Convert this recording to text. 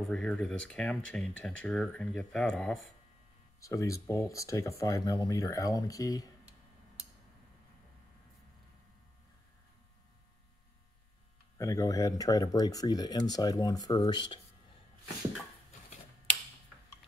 Over here to this cam chain tensioner and get that off. So these bolts take a 5mm Allen key. I'm going to go ahead and try to break free the inside one first.